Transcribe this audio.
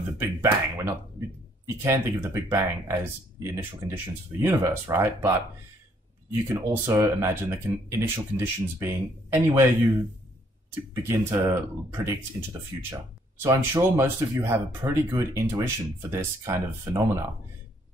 The Big Bang. You can think of the Big Bang as the initial conditions for the universe, right? But you can also imagine the initial conditions being anywhere you begin to predict into the future. So I'm sure most of you have a pretty good intuition for this kind of phenomena.